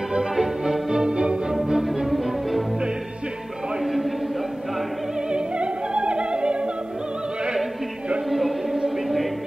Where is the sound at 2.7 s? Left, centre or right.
Centre.